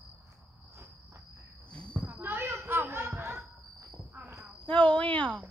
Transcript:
No, you're I'm out. No, Liam.